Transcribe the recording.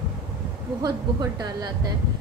बहुत बहुत डर लगता है।